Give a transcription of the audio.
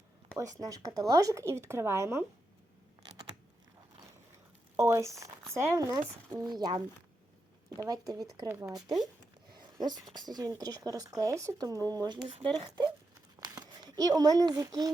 Ось наш каталожик, і відкриваємо. Ось це у нас Міян. Давайте відкривати. У нас тут, кстати, він трішки розклеївся, тому можна зберегти. І у мене закінчився.